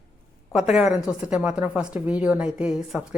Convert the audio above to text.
కొత్తగా ఎవరైనా చూస్తుంటే మాత్రం ఫస్ట్ వీడియోని అయితే సబ్స్క్రైబ్.